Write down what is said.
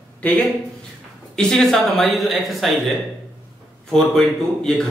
ठीक है, इसी के साथ हमारी जो एक्सरसाइज है 4.2 ये।